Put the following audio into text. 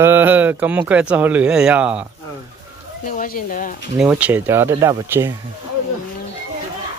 Có một cái cho lửa ya. Nếu quá gì nữa. Nếu chế cho nó đạp vào trên.